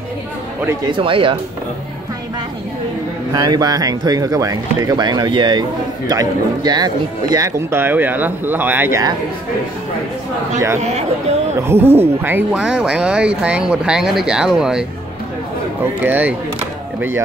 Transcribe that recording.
Ủa, địa chỉ số mấy vậy? 23 Hàn Thuyên. 23 Hàn Thuyên thôi các bạn. Thì các bạn nào về, trời, giá cũng tệ quá vậy đó, nó hỏi ai trả? Dạ. Đủ, hay quá các bạn ơi, than mà than nó trả luôn rồi. Ok. Thì bây giờ.